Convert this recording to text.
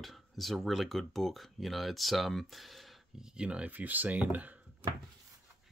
This is a really good book. You know, it's, you know, if you've seen